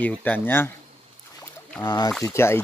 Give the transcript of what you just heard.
Hutannya cucak.